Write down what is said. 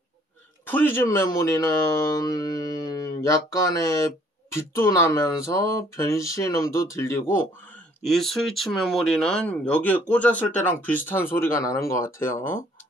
프리즘 메모리는 약간의 빛도 나면서 변신음도 들리고, 이 스위치 메모리는 여기에 꽂았을 때랑 비슷한 소리가 나는 것 같아요.